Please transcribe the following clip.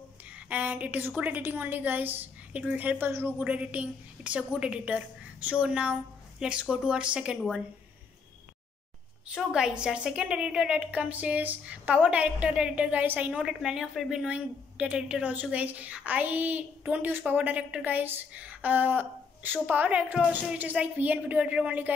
And it is good editing only guys. It will help us do good editing. It's a good editor. So now let's go to our second one. So guys, our second editor that comes is PowerDirector editor guys. I know that many of you will be knowing that editor also guys. I don't use PowerDirector guys. So PowerDirector also, it is like VN video editor only guys.